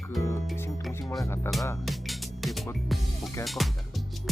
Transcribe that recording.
그 동식물원에 갔다가 이제 곧 복귀할 겁니다.